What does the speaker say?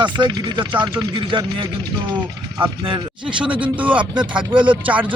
আছে গিরিজা, চারজন গিরিজার নিয়ে কিন্তু আপনার সেকশনে কিন্তু আপনার থাকবে হলো চারজন।